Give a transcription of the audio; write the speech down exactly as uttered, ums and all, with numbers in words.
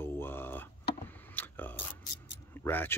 Uh, uh, ratchet.